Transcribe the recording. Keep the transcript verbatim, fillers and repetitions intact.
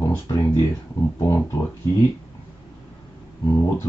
Vamos prender um ponto aqui, um outro.